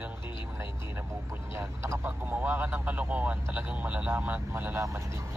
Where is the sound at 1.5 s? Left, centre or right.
Right.